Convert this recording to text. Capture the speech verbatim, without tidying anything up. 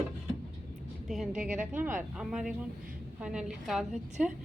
এখানে ঢেকে রাখলাম। আর আমার এখন ফাইনালি কাজ হচ্ছে।